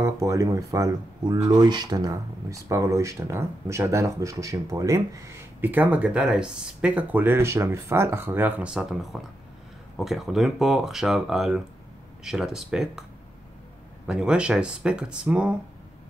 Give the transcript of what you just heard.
הפועלים במפעל הוא לא השתנה, המספר לא השתנה, זאת אומרת שעדיין אנחנו ב-30 פועלים, פי כמה גדל ההספק הכולל של המפעל אחרי הכנסת המכונה. אוקיי, אנחנו מדברים פה עכשיו על שאלת הספק, ואני רואה שההספק עצמו